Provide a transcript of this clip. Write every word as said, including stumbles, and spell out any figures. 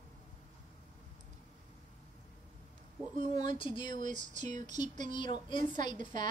What we want to do is to keep the needle inside the fabric.